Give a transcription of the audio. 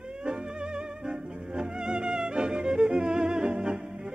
(no speech)